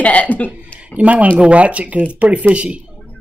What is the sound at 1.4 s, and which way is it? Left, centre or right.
Speech, right.